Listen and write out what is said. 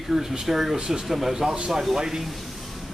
And stereo system, has outside lighting.